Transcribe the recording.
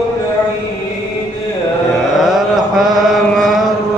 العيد. يا أرحم.